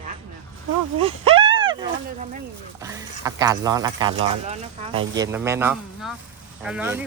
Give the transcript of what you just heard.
ร้อนเลยทำให้หงุดหงิด อากาศร้อนอากาศร้อน ร้อนนะคะ ใจเย็นนะแม่เนาะ เนาะ ใจเย็น